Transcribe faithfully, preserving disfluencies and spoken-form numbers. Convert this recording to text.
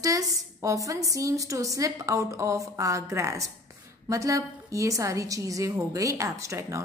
Justice often seems to slip out of our grasp. मतलब ये सारी चीजें हो गई एब्स्ट्रैक्ट नाउन।